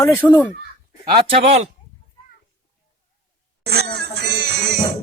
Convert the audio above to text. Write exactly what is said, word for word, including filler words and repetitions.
তাহলে শুনুন। আচ্ছা বল।